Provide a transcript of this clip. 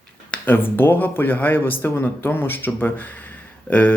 В Бога полягає властиво на тому, щоб